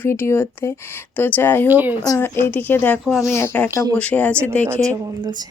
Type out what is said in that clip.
ভিডিওতে। তো যাই হোক, এইদিকে দেখো আমি একা একা বসে আছি দেখে। বন্ধ।